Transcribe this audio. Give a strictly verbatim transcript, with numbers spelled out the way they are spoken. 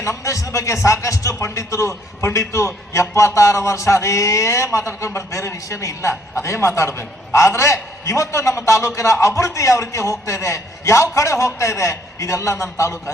ನಮ್ಮ ದೇಶದ ಬಗ್ಗೆ ಸಾಕಷ್ಟು ಪಂಡಿತರು ಪಂಡಿತರು ಎಪ್ಪತ್ತಾರು ವರ್ಷ ಅದೇ ಮಾತಾಡ್ಕೊಂಡು ಬರ್ತಾರೆ, ಬೇರೆ ವಿಷಯನೇ ಇಲ್ಲ, ಅದೇ ಮಾತಾಡ್ಬೇಕು. ಆದ್ರೆ ಇವತ್ತು ನಮ್ಮ ತಾಲೂಕಿನ ಅಭಿವೃದ್ಧಿ ಯಾವ ರೀತಿ ಹೋಗ್ತಾ ಇದೆ, ಯಾವ ಕಡೆ ಹೋಗ್ತಾ ಇದೆ, ಇದೆಲ್ಲ ನನ್ನ ತಾಲೂಕು.